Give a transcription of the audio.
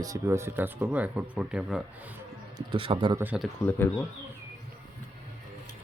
CPYC touch করবো। এখন ফোনটি আমরা একটু সাবধানতার সাথে খুলে ফেলবো।